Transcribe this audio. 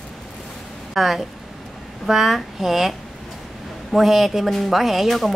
Rồi, và hẹ. Mùa hè thì mình bỏ hẹ vô, còn.